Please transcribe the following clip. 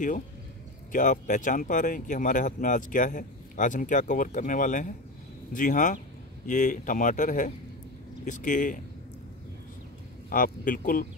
क्या आप पहचान पा रहे हैं कि हमारे हाथ में आज क्या है, आज हम क्या कवर करने वाले हैं? जी हाँ, ये टमाटर है। इसके आप बिल्कुल